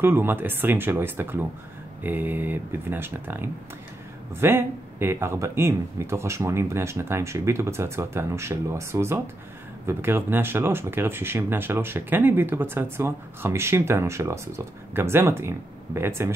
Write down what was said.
לעומת 20 שלא הסתכלו בבני השנתיים. ו-40 מתוך ה-80 בני השנתיים שהביטו בצעצוע טענו שלא עשו זאת, ובקרב בני השלוש, בקרב 60 בני השלוש שכן הביטו בצעצוע, 50 טענו שלא עשו זאת. גם זה מתאים. בעצם.